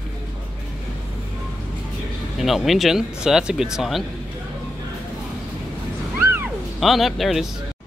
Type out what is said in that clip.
You're not whinging, so that's a good sign. Oh, nope, there it is.